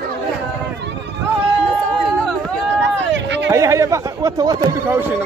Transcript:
Haye haye, wata wata idinka hawshiina.